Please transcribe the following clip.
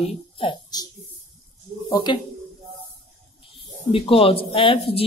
H. Okay, because F G.